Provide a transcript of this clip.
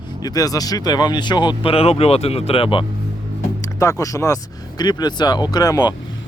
Іде зашита, і вам нічого перероблювати не треба. Також у нас кріпляться окремо.